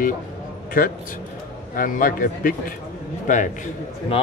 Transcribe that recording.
Cut and make a big bag. Now.